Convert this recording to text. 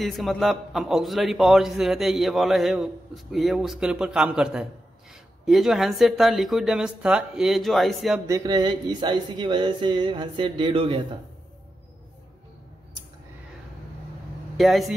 इसका मतलब हम ऑक्सिलरी पावर जिसे कहते हैं, ये वाला है, ये उसके ऊपर काम करता है। ये जो हैंडसेट था लिक्विड डैमेज था। ये जो आईसी आप देख रहे हैं, इस आईसी की वजह से हैंडसेट डेड हो गया था। ये आईसी।